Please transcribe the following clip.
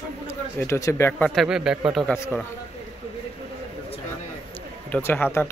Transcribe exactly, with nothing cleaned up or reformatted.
এটা হচ্ছে back part থাকবে, ব্যাক পার্টও কাজ করা। এটা হচ্ছে হাতা। এটা হচ্ছে হাতাটা।